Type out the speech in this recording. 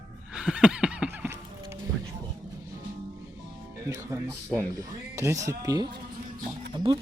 Ніхрена. Понги. 35? Або.